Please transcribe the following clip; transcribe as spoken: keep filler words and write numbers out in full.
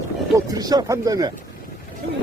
또 들시작한다며.